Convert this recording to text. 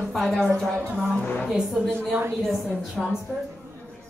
5-hour drive tomorrow. Okay, so then they'll meet us in Schramsberg.